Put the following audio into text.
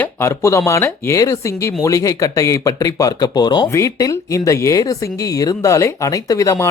அற்புதமான ஏறுசிங்கி மூலிகை கட்டையை பற்றி பார்க்க போறோம். வீட்டில் இந்த ஏறுசிங்கி இருந்தாலே அனைத்து விதமான